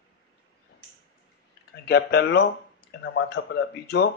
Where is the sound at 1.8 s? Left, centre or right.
Left.